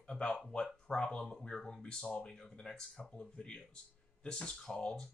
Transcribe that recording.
About what problem we are going to be solving over the next couple of videos. This is called